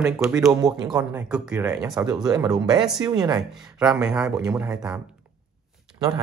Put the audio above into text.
Đến cuối video mua những con này cực kỳ rẻ nhá, 6,5 triệu mà đốm bé xíu như này, RAM 12 bộ nhớ 128. Note.